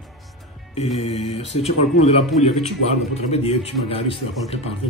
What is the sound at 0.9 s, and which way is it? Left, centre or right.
Speech, centre.